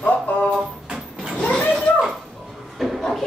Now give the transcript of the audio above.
Oh, oh. Lemediu. Ok.